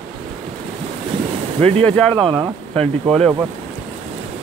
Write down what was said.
Video चाढ़दा होना ना सैंटी कोले उप्पर।